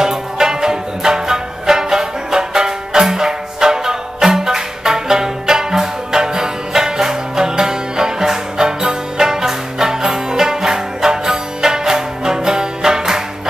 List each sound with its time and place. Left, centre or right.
0.0 s music: centre